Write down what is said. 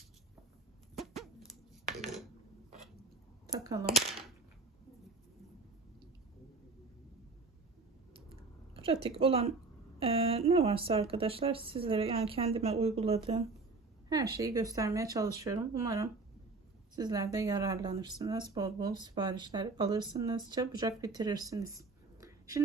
Takalım. Pratik olan ne varsa arkadaşlar sizlere, yani kendime uyguladığım her şeyi göstermeye çalışıyorum. Umarım sizler de yararlanırsınız. Bol bol siparişler alırsınız. Çabucak bitirirsiniz. Şimdi